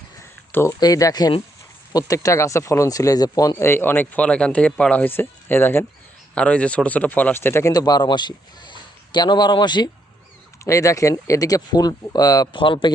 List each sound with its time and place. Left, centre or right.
0.5 s speech: left
0.8 s speech: left
3.5 s speech: left
6.3 s speech: centre; by 7.7 s left
7.7 s a man's voice: left
10.6 s speech: left
12.5 s speech: left